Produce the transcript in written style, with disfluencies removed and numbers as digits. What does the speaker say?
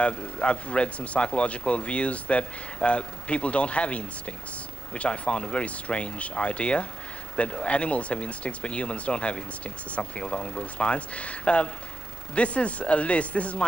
I've read some psychological views that people don't have instincts, which I found a very strange idea, that animals have instincts but humans don't have instincts, or something along those lines. This is a list. This is my